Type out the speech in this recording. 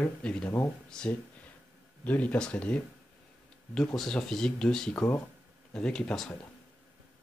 Évidemment, c'est de l'hyperthreadé, deux processeurs physiques de 6 cores avec l'hyperthread.